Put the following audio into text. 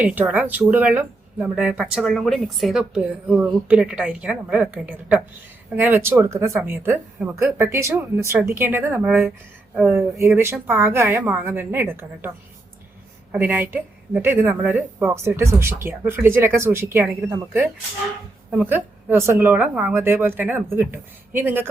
മിനിറ്റോളം ചൂടുവെള്ളം നമ്മുടെ പച്ചവെള്ളം കൂടി മിക്സ് ചെയ്ത് ഉപ്പിലിട്ടിട്ടായിരിക്കണം നമ്മൾ വെക്കേണ്ടത് കേട്ടോ. അങ്ങനെ വെച്ച് കൊടുക്കുന്ന സമയത്ത് നമുക്ക് പ്രത്യേകിച്ചും ശ്രദ്ധിക്കേണ്ടത് നമ്മൾ ഏകദേശം പാകമായ മാങ്ങ തന്നെ എടുക്കണം കേട്ടോ. അതിനായിട്ട് എന്നിട്ട് ഇത് നമ്മളൊരു ബോക്സിലിട്ട് സൂക്ഷിക്കുക. അപ്പോൾ ഫ്രിഡ്ജിലൊക്കെ സൂക്ഷിക്കുകയാണെങ്കിൽ നമുക്ക് ദിവസങ്ങളോളം മാങ്ങ അതേപോലെ തന്നെ നമുക്ക് കിട്ടും. ഇനി നിങ്ങൾക്ക്